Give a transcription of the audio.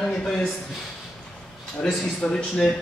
To jest rys historyczny.